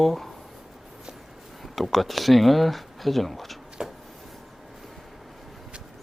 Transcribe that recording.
똑같이 스윙을 해주는 거죠.